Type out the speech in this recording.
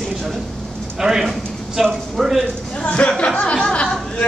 Each other. There we go. So we're gonna.